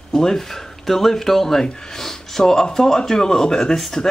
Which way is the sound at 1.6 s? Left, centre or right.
Centre.